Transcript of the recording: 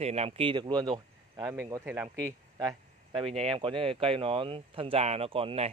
Thể làm ki được luôn rồi. Đấy, mình có thể làm ki. Đây, tại vì nhà em có những cái cây nó thân già nó còn này.